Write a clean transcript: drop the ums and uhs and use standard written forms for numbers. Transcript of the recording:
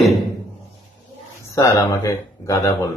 Sir আমাকে গাধা বলবেন।